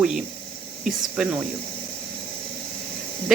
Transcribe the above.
Із спиною.